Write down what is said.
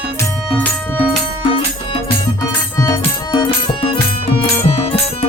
(no speech)